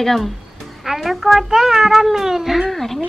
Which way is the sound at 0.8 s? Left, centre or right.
Centre.